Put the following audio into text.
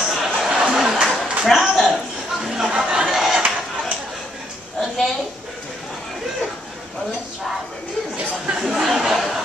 Proud of you. Yeah. Okay? Well, let's try the music.